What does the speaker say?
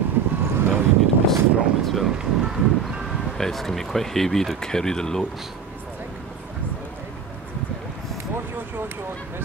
Well, you need to be strong as well. Yeah, it's can be quite heavy to carry the loads.